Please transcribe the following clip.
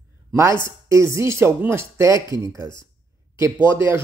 Mas existem algumas técnicas que podem ajudar.